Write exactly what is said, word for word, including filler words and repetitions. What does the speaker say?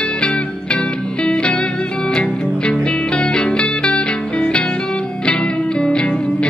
(no speech)